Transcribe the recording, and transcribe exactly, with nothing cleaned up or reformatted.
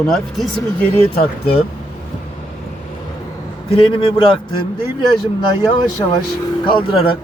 Vitesimi geriye taktım. Frenimi bıraktım. Debriyajımla yavaş yavaş kaldırarak.